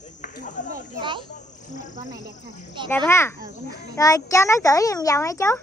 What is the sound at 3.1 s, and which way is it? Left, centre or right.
A child's voice, centre.